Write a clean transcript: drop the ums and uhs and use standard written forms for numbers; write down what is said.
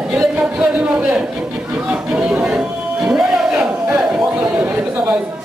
Il est 4 heures du matin. Royal. Eh, bon, ça, est-ce que ça va ici?